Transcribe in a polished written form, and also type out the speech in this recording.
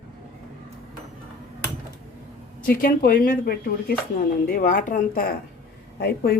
Chicken పొయ్యి మీద పెట్టి ఉడికిస్తున్నానండి. వాటర్ అంతా అయిపోయి.